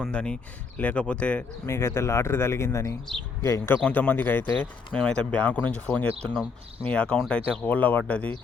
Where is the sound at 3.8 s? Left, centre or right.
Left.